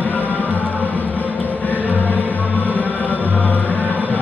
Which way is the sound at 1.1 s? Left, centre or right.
Left.